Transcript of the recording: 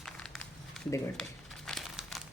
ఇదిగోండి.